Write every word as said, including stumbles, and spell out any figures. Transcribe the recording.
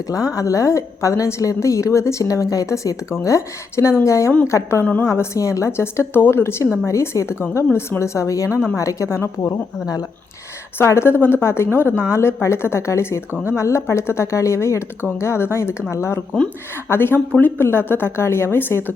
அதில் பதினஞ்சுலேருந்து இருபது சின்ன வெங்காயத்தை சேர்த்துக்கோங்க. சின்ன வெங்காயம் கட் பண்ணணும்னு அவசியம் இல்லை, ஜஸ்ட்டு தோல் உரித்து இந்த மாதிரி சேர்த்துக்கோங்க முழுசு முழுசாகவே. ஏன்னா நம்ம அரைக்க தானே போகிறோம், அதனால். ஸோ அடுத்தது வந்து பார்த்திங்கன்னா ஒரு நாலு பழுத்த தக்காளி சேர்த்துக்கோங்க. நல்ல பழுத்த தக்காளியவே எடுத்துக்கோங்க, அதுதான் இதுக்கு நல்லாயிருக்கும். அதிகம் புளிப்பு இல்லாத தக்காளியாகவே சேர்த்து.